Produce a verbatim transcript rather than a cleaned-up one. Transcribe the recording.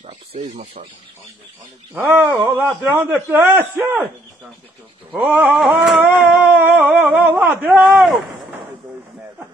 Dá pra vocês, moçada. Oh, o ladrão de peixe! Ô, oh, oh, oh, oh, ladrão!